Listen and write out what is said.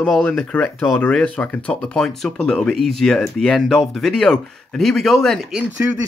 Them all in the correct order here so I can top the points up a little bit easier at the end of the video. And here we go then into the